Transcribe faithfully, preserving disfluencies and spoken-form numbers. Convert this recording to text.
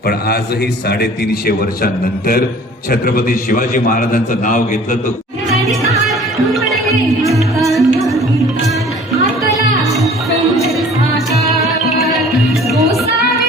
पण आजही साडेतीनशे वर्षांनंतर छत्रपती शिवाजी महाराजांचं नाव घेतलं तर आतला सुंदर साकार. गोसावी.